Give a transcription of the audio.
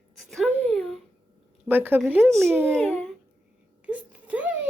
Tutamıyor. Bakabilir miyim? Kız tutamıyor.